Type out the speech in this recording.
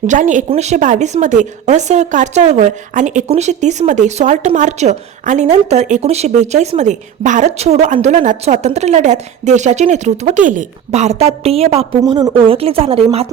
ज्यांनी 1922मध्ये असहकार चळवळ आणि 1930मध्ये सॉल्ट मार्च आणि नंतर 1942मध्ये भारत छोडो आंदोलनात स्वातंत्र्य लढ्यात देशाचे नेतृत्व केले. भारतात प्रिय बापू म्हणून ओळखले जाणारे महात्मा.